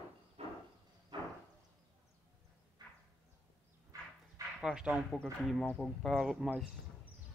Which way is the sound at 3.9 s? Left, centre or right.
Right.